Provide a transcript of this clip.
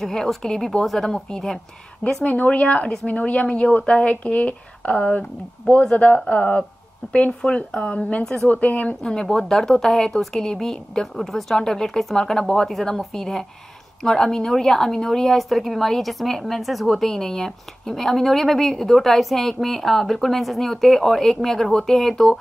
जो है उसके लिए भी बहुत ज़्यादा मुफीद है। डिसमेनोरिया में ये होता है कि बहुत ज़्यादा पेनफुल मेंसेस होते हैं, उनमें बहुत दर्द होता है, तो उसके लिए भी डुफास्टन टैबलेट का इस्तेमाल करना बहुत ही ज़्यादा मुफीद है। और अमीनोरिया इस तरह की बीमारी है जिसमें मेंसेस होते ही नहीं हैं। अमीनोरिया में भी दो टाइप्स हैं, एक में बिल्कुल मेंसेस नहीं होते और एक में अगर होते हैं तो।